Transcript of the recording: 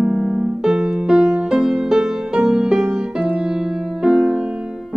(no speech)